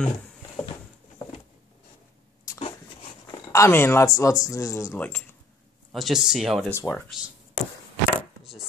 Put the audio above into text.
I mean, let's just see how this works. Let's just